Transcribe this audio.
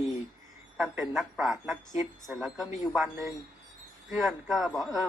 ท่านเป็นนักปราชญ์นักคิด เสร็จแล้วก็มีอยู่วันหนึ่ง เพื่อนก็บอกเออ